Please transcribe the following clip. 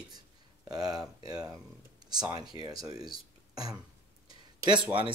Sign here. So is this one.